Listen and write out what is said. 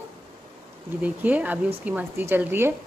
ये देखिए अभी उसकी मस्ती चल रही है।